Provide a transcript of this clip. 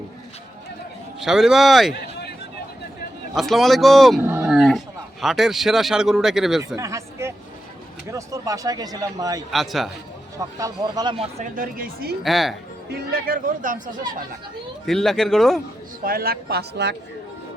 সাবেলি ভাই, আসসালামু আলাইকুম। হাটের সেরা ষাঁড় গরুটা কিনে ফেলছেন। আজকে গৃহস্থর বাসায় গেছিলাম ভাই। আচ্ছা। সকাল ভোরবেলা মোটরসাইকেল ধরে গেছি। হ্যাঁ। 3 লাখের গরু দাম চাচ্ছে 6 লাখ। 3 লাখের গরু 6 লাখ, 5 লাখ।